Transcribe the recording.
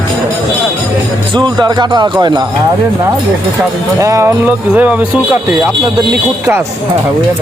চুল তার কাটা কয় না। আরে না, দেখো। এখন লোক যেভাবে চুল কাটে, আপনাদের নিখুঁত কাজ।